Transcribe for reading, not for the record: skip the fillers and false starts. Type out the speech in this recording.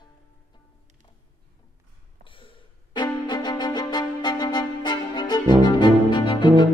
(no speech)